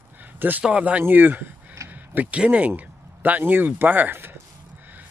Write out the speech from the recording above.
The start of that new beginning, that new birth.